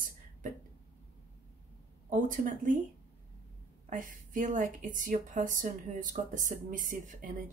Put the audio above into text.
But ultimately, I feel like it's your person who's got the submissive energy.